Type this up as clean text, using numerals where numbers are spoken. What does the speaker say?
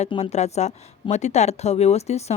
मंत्राचा मतितार्थ व्यवस्थित.